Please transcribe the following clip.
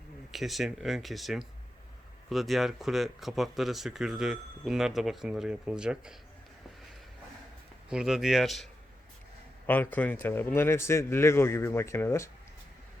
Kesim, ön kesim. Bu da diğer kule kapakları söküldü. Bunlar da bakımları yapılacak. Burada diğer arka üniteler. Bunların hepsi Lego gibi makineler.